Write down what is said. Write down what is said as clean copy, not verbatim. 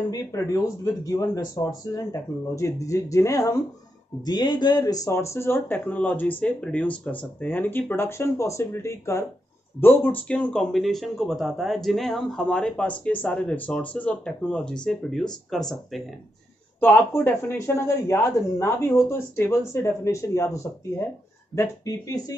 Be produced with given resources and technology, जिन्हें हम दिए गए रिसोर्सेज और टेक्नोलॉजी से प्रोड्यूस कर सकते हैं। यानी कि production possibility curve दो गुड्स के उन कॉम्बिनेशन को बताता है जिन्हें हम हमारे पास के सारे रिसोर्सेज और टेक्नोलॉजी से प्रोड्यूस कर सकते हैं। तो आपको डेफिनेशन अगर याद ना भी हो तो इस टेबल से डेफिनेशन याद हो सकती है that PPC।